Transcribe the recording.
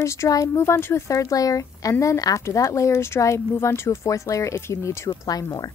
Is dry, move on to a third layer, and then after that layer is dry, move on to a fourth layer if you need to apply more.